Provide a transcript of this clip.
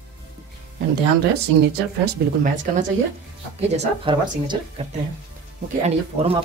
And ध्यान रहे signature friends बिल्कुल मैच करना चाहिए आपके जैसा आप हर बार सिग्नेचर करते हैं। ओके, एंड ये फॉर्म आप।